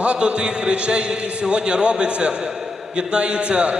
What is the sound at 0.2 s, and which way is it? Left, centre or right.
A man's voice, right.